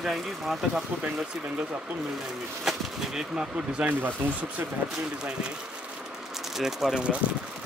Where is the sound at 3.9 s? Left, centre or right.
Right.